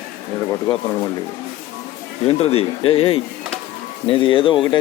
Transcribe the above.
నేను పట్టుకొస్తున్నాడు మళ్ళీ. ఏంటది? ఏ ఏ నీది ఏదో ఒకటే.